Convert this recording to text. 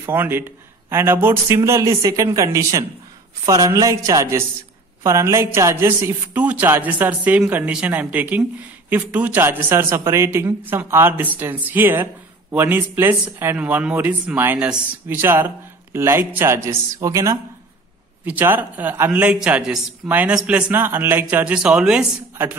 Found it. And about similarly second condition for unlike charges. For unlike charges, if two charges are same condition I am taking, if two charges are separating some r distance, here one is plus and one more is minus, which are like charges. Okay na? Which are unlike charges. Minus plus na, unlike charges always attract.